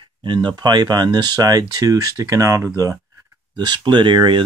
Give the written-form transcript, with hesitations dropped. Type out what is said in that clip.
And the pipe on this side too, sticking out of the split area.